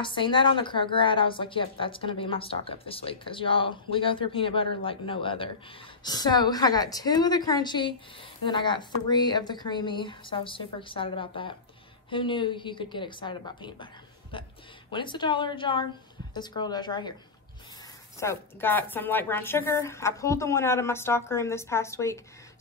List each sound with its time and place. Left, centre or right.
0.0 s a woman's voice: centre
18.2 s a woman's voice: centre